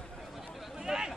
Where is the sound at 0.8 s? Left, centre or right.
Centre.